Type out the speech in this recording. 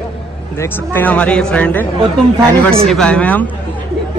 देख सकते हैं हमारी ये फ्रेंड है, और तुम एनिवर्सरी पे आए हुए हम।